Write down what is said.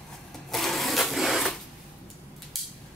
(no speech)